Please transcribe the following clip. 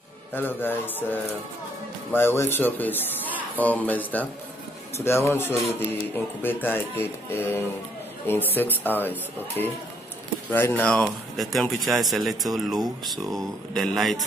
Hello guys, my workshop is all messed up. Today I want to show you the incubator I did in 6 hours. Okay, right now the temperature is a little low, so the light